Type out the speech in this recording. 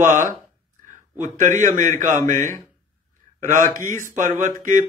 वह उत्तरी अमेरिका में राकीज पर्वत के